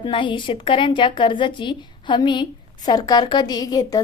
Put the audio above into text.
नाही. शेतकऱ्यांच्या कर्जाची हमी सरकार कधी घेतं?